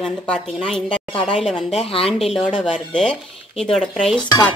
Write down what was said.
வந்து பார்த்தீங்கன்னா இந்த கடாயில் வந்து ஹேண்டிலோட வருது. இதோட ப்ரைஸ்.